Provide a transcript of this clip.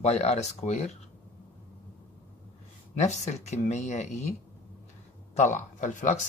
Pi r square، نفس الكمية E طالعة، فال flux.